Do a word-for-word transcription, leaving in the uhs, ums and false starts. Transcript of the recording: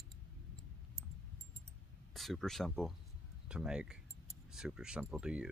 Super simple to make, super simple to use.